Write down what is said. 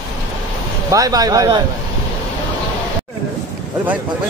Bye bye bye bye. अरे भाई।